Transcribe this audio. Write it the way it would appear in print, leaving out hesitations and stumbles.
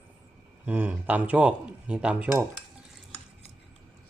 ตามชอบนี่ตามชอบ